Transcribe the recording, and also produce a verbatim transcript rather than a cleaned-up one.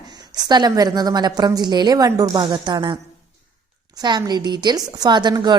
സ്ഥലം വരുന്നത് മലപ്പുറം ജില്ലയിലെ വണ്ടൂർ ഭാഗത്താണ്. Family details: ഫാദറിന്.